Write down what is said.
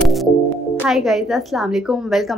Hi guys, अस्सलाम वालेकुम, welcome.